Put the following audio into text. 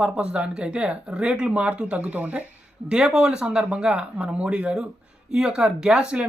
Purpose దానికైతే రేట్లు మారుతూ తగ్గుతూ ఉంటాయి. దీపావళి సందర్భంగా మన మోడీ గారు ఈ యొక్క గ్యాస్ సిలిండర్.